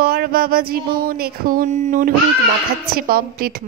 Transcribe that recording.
বর বাবা জীবন এখন নুন হলুদ মাখাচ্ছে পমপ্লেট।